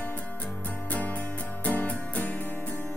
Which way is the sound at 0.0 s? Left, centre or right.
Left.